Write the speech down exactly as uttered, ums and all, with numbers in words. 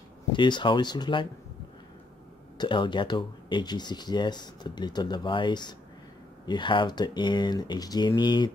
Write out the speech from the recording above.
This is how it looks like. The Elgato H D sixty S, the little device. You have the in H D M I.